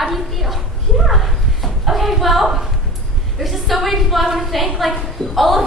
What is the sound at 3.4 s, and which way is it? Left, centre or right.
A woman's voice, centre.